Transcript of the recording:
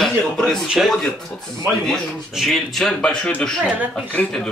Что происходит? Вот Человек большой души, открытой души.